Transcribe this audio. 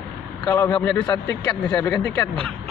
Kalau nggak punya duit, saya tiket nih, saya belikan tiket nih.